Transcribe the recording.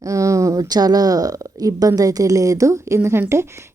చాలా ఇబ్బంది అయితే లేదు. ఎందుకంటే.